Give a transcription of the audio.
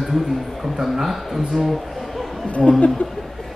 Du, die kommt dann nackt und so. Und